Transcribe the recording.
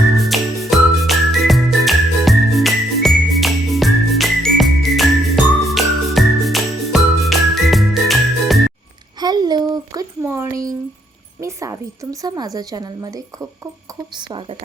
Hello, good morning. मी सावी, तुमचं माझं चॅनलमध्ये खूप खूप खूप स्वागत.